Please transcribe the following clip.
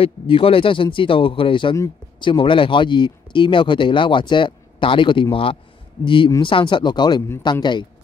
如果你真係想知道佢哋想招募咧，你可以 email 佢哋啦，或者打呢個電話25376905登記。